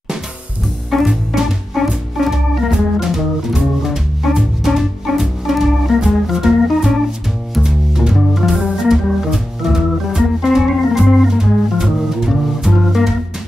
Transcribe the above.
(no speech)